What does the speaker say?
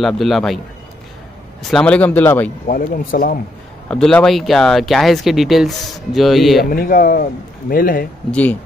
अब्दुल्ला भाई। अस्सलाम वालेकुम अब्दुल्ला भाई। वालेकुम सलाम। अब्दुल्ला भाई, क्या क्या है इसके डिटेल्स जो ये यमनी का मेल है जी।